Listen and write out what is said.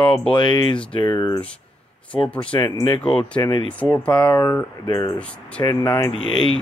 Blades, there's 4% nickel, 1084 power. There's 1098.